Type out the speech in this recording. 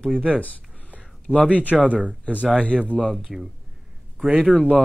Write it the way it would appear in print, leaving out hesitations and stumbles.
This: love each other as I have loved you. Greater love.